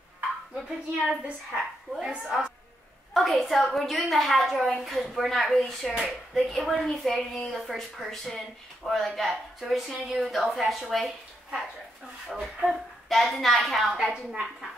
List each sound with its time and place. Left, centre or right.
1.0 s a woman's voice: centre
3.1 s a woman's voice: centre
13.1 s speech: centre
13.9 s a woman's voice: centre